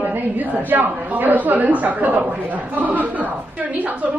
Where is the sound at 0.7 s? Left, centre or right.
Right.